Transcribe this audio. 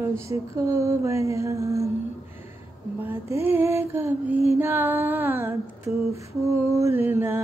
उसको बयान, बातें कभी ना तू फूलना।